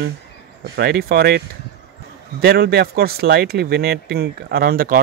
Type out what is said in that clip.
Ready for it. There will be of course slightly vignetting around the corner.